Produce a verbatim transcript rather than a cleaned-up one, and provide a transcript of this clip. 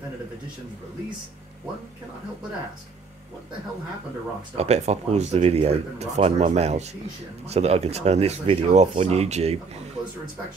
Definitive Edition's release, one cannot help but ask, what the hell happened to Rockstar? I bet if I pause the video to find my mouse so that I can turn this video off on YouTube, Upon closer inspection,